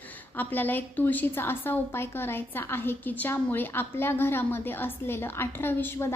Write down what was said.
आपल्याला एक तुळशीचा असा उपाय करायचा आहे की ज्यामुळे आपल्या घरामध्ये असलेलं 18 विश्व.